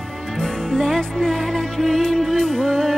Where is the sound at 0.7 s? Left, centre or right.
Centre.